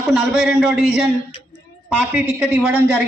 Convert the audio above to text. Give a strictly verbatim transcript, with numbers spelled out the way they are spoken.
నాకు నలభై రెండో division party ticket ఇవ్వడం జరిగింది.